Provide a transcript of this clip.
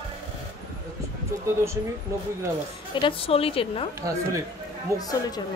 14.90 গ্রাম আছে। এটা সলিডের না? হ্যাঁ, সলিড। সলিডের।